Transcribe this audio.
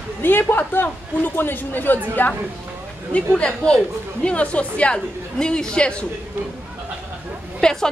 Li enpòtan pou nou konnen jounen jodi a, ni koulè po w, ni ran sosyal ou, ni richès ou, pèsòn.